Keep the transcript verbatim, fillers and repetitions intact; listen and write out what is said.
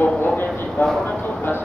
高原寺まもなく発車。